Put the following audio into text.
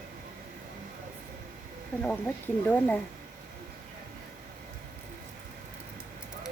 เพิ่นออกมากินโดนน่ะ